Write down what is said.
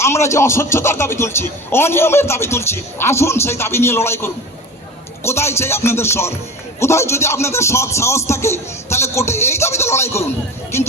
আমরা যে অস্বচ্ছতার দাবি তুলছি, অনিয়মের দাবি তুলছি, আসুন সেই দাবি নিয়ে লড়াই করুন। কোথায় সেই আপনাদের স্বর? কোথায়? যদি আপনাদের সৎ সাহস থাকে তাহলে কোর্টে এই দাবিতে লড়াই করুন। কিন্তু